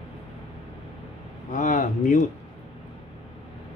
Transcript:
Ah, mute.